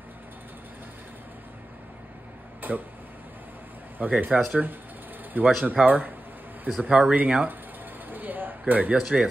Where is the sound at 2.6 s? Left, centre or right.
Right.